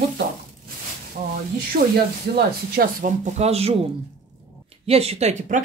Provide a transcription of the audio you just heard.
Вот так. Еще я взяла, сейчас вам покажу. Я, считайте,